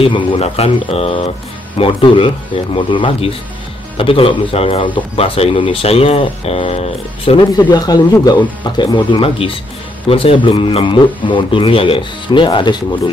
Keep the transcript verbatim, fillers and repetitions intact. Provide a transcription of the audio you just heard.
Menggunakan uh, modul ya, modul Magisk. Tapi kalau misalnya untuk bahasa Indonesianya eh, sebenarnya bisa diakalin juga untuk pakai modul Magisk. Cuman saya belum nemu modulnya guys. Sebenarnya ada sih modul.